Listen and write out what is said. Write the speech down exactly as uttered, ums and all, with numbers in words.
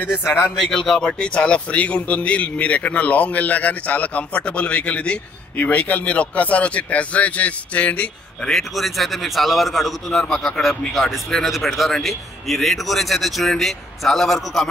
ఇది sedan vehicle కాబట్టి చాలా ఫ్రీగా ఉంటుంది. మీరు ఎక్కడన్నా లాంగ్ వెళ్ళినా కానీ చాలా కంఫర్టబుల్ వెహికల్ ఇది. ఈ వెహికల్ మీరు ఒక్కసారి వచ్చి టెస్ట్ డ్రైవ్ చేసి చేయండి. రేట్ గురించి అయితే మీరు చాలా వరకు అడుగుతున్నారు మాకు, అక్కడ మీకు ఆ డిస్ప్లే అనేది పెడతారండి. ఈ రేట్ గురించి అయితే చూడండి, చాలా వరకు.